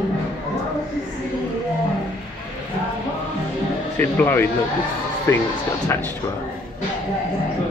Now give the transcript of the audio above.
See it blowing, look, this thing that's got attached to her.